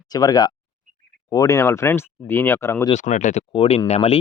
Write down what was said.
చివరిగా కోడి నెమలి ఫ్రెండ్స్. దీని యొక్క రంగు చూసుకున్నట్లయితే కోడి నెమలి.